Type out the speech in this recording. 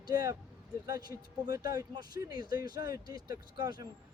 Де, значить, повертають машини і заїжджають десь, так скажем,